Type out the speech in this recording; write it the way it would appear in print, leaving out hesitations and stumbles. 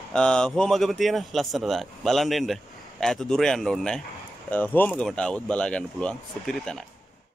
හෝමාගම තියෙන ලස්සන තැනක්. බලන්න එන්න. ඈත දුර යන්න ඕනේ නෑ. හෝමාගමට ආවොත් බලා ගන්න පුළුවන් සුපිරි තැනක්.